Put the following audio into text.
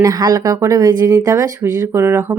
মানে হালকা করে ভেজে নিতে হবে, সুজির কোনো রকম।